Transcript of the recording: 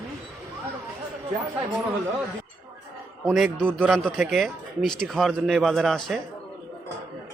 অনেক দূর দূরান্ত থেকে মিষ্টি খাওয়ার জন্য এই বাজারে আসে।